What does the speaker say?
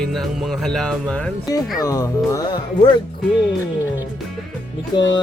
Na ang mga halaman. We're cool. Because